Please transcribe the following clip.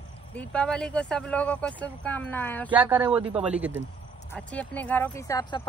दीपावली को सब लोगों को शुभकामनाएं। क्या करें वो दीपावली के दिन? अच्छी अपने घरों की साफ सफाई।